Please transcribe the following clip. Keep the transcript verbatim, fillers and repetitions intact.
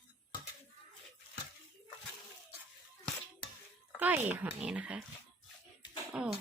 ก้อยหอยนะคะ โอ้